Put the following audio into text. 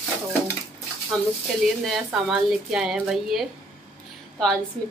तो हम उसके लिए नया सामान लेके आए हैं भाई ये। तो आज इसमें।